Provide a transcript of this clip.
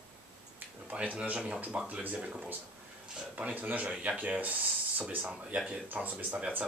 Panie trenerze, Michał Czubak, Telewizja Wielkopolska. Panie trenerze, jakie pan sobie stawia cele?